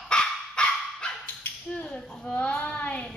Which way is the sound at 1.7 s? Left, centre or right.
Centre.